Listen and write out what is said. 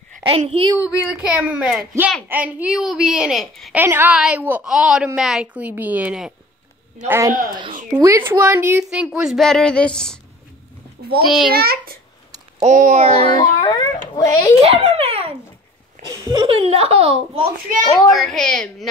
And he will be the cameraman. Yay! And he will be in it. And I will automatically be in it. No, and which one do you think was better, this thing? Or wait, cameraman! No. Voltrax or him?